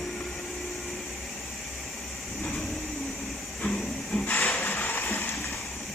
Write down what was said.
(no speech)